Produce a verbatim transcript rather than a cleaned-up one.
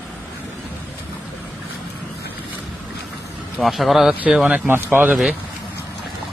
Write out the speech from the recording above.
তো আশা করা যাচ্ছে অনেক মাছ পাওয়া যাবে।